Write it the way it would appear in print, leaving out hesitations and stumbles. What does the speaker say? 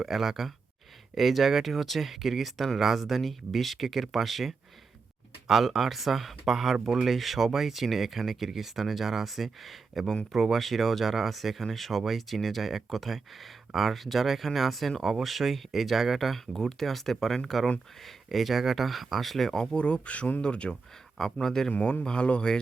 এলাকা। এই জায়গাটি হচ্ছে কিরগিজস্তান রাজধানী বিশকেকের পাশে। আল আরসা পাহাড় বললেই সবাই চিনে এখানে কিরগিজস্তানে যারা আছে এবং প্রবাসীরাও যারা আছে এখানে সবাই চিনে যায় এক কথায়। আর যারা এখানে আছেন অবশ্যই এই জায়গাটা ঘুরতে আসতে পারেন, কারণ এই জায়গাটা আসলে অপরূপ সৌন্দর্য, আপনাদের মন ভালো হয়ে।